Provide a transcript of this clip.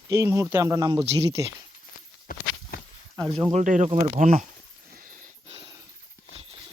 এই মুহূর্তে আমরা নামবো ঝিরিতে, আর জঙ্গলটা এরকমের ঘন।